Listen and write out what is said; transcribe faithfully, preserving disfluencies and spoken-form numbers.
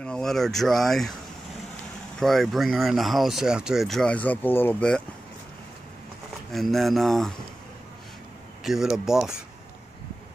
Gonna let her dry. Probably bring her in the house after it dries up a little bit, and then uh, give it a buff.